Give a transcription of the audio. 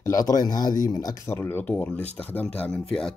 العطرين هذه من أكثر العطور اللي استخدمتها من فئة.